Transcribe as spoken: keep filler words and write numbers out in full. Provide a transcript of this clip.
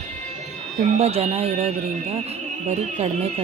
ತುಂಬ ಜನ ಇರೋದ್ರಿಂದ ಬರೀ ಕಡಿಮೆ.